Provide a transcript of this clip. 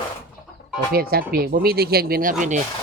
ประเภทสัตว์ปีกบ่มีแต่เครื่องบินครับอยู่นี่